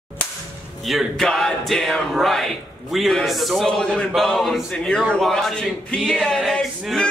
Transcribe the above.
You're goddamn right. We are the Soul and Bones, and you're watching PNX News.